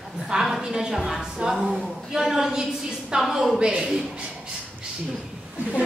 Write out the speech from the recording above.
Fa matinejar massa i en el llit s'hi està molt bé. Sí.